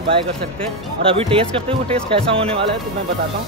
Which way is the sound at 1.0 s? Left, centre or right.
Centre.